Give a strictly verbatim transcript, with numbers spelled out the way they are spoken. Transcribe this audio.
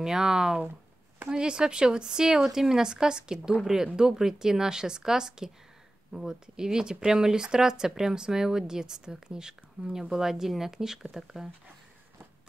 Мяу. Ну, здесь вообще вот все вот именно сказки, добрые, добрые те наши сказки. Вот. И видите, прям иллюстрация прям с моего детства книжка. У меня была отдельная книжка такая.